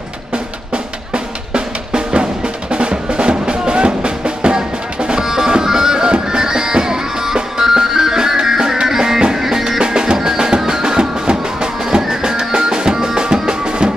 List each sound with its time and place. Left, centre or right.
1.1 s drum: right
2.7 s music: right